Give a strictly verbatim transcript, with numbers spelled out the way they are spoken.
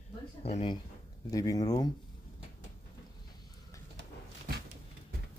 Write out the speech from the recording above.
अनि living room.